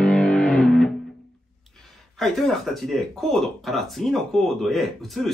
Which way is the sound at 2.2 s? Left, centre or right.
Centre.